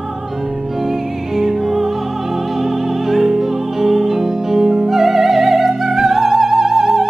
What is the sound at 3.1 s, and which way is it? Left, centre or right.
Music, centre.